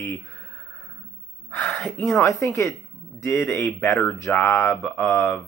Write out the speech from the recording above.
You know, I think it did a better job of